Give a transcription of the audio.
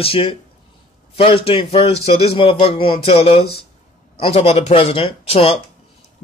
Shit. First thing first, so this motherfucker gonna tell us, I'm talking about the president, Trump.